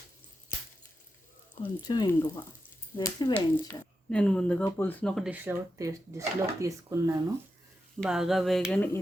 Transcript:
కొంచెం ఇంగువ వేసి వేయించాలి. నేను ముందుగా పులుసును ఒక డిష్లోకి తీసుకున్నాను. బాగా వేగని.